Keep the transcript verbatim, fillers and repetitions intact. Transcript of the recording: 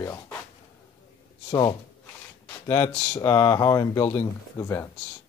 So that's uh, how I'm building the vents.